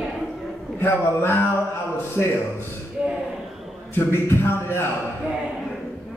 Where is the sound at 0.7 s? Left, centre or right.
Left.